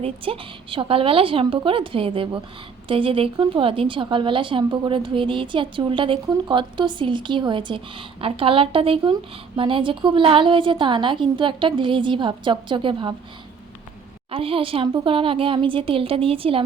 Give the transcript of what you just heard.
দিচ্ছে, সকালবেলা শ্যাম্পু করে ধুয়ে দেবো। তো এই যে দেখুন, পরের দিন সকালবেলা শ্যাম্পু করে ধুয়ে দিয়েছি। আর চুলটা দেখুন কত সিল্কি হয়েছে, আর কালারটা দেখুন, মানে যে খুব লাল হয়েছে তা না, কিন্তু একটা গ্লেজি ভাব, চকচকে ভাব। আর হ্যাঁ, শ্যাম্পু করার আগে আমি যে তেলটা দিয়েছিলাম।